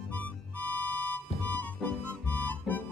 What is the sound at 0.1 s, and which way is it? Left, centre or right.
Music, left.